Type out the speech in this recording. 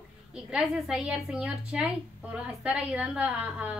Y gracias ahí al señor Chay por estar ayudando a